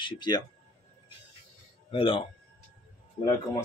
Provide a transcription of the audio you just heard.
Chez Pierre. Alors, voilà comment.